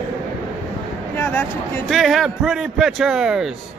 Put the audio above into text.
Yeah, that should get They have pretty pictures.